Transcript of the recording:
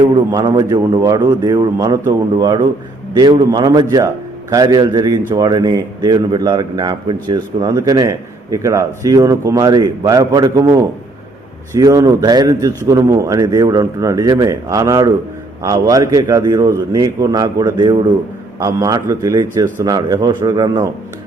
దేవుడు మన మధ్య ఉండువాడు, దేవుడు మనతో ఉండువాడు, దేవుడు మన మధ్య కార్యాలు జరిగించేవాడని దేవుని బిడ్డలారా జ్ఞాపకం చేసుకున్నాం. అందుకనే ఇక్కడ సీయోను కుమారి భయపడకము, సీయోను ధైర్యం తెచ్చుకునుము అని దేవుడు అంటున్నాడు. నిజమే, ఆనాడు ఆ వారికే కాదు, ఈరోజు నీకు నాకు కూడా దేవుడు ఆ మాటలు తెలియచేస్తున్నాడు. యెహోషువ గ్రంథం